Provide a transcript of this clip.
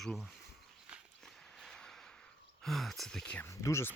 Це таке. Дуже.